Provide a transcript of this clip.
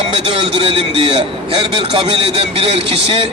Muhammed'i öldürelim diye. Her bir kabileden birer kişi.